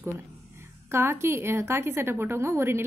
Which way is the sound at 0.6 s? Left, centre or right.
Right.